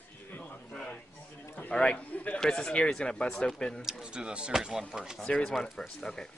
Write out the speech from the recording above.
All right, Chris is here. He's going to bust open. Let's do the Series 1 first. Huh? Series 1 first, okay.